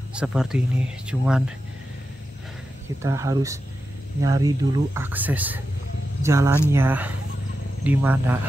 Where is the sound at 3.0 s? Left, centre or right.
Centre.